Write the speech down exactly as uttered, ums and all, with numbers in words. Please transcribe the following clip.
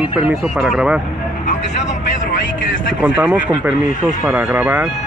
Permiso para grabar. Aunque sea don Pedro ahí que esté. Contamos con permisos para grabar.